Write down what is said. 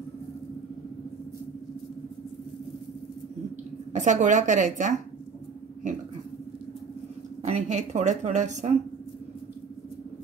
असा गोळा करायचा, हे बघा, आणि हे थोडं थोडं असं.